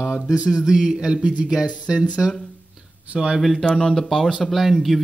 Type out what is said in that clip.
This is the LPG gas sensor. So I will turn on the power supply and give